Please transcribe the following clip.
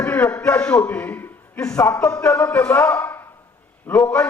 व्यक्ती अशी होती की सातत्यानं त्यांना लोकांची.